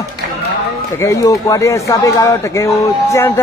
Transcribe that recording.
တကယ်ကြီးကိုကွာတဲ့စာပေကတော့တကယ်ကိုကြမ်း။